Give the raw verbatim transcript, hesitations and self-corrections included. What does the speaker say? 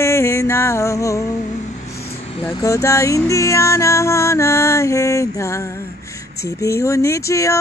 Na ho. Lakota Indiana hana he na. Tipi hunichi.